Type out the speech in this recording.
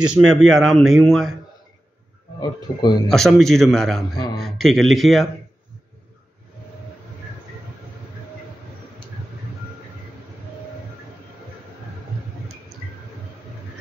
जिसमें अभी आराम नहीं हुआ है? और तो कोई नहीं। और सभी चीज़ों में आराम है। हाँ। ठीक है, लिखिए आप।